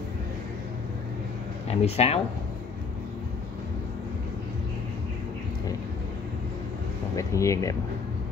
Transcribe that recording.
26. Vẻ thiên nhiên đẹp.